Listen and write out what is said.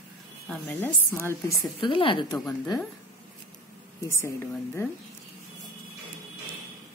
ಆಮೇಲೆ small piece ಇರ್ತದಲ್ಲ ಅದು ತಗೊಂಡು ಈ ಸೈಡ್ ಒಂದು.